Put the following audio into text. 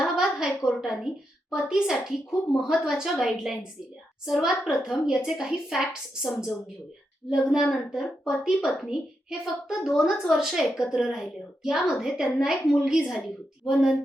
अलाहाबाद हायकोर्टाने पतीसाठी खूप महत्वाच्या गाईडलाईन्स दिल्या. सर्वात प्रथम याचे काही फॅक्ट्स समजावून घेऊया. लग्नानंतर पती पत्नी हे फक्त 2च वर्ष एकत्र राहिले होते. यामध्ये त्यांना एक मुलगी झाली होती व नंतर.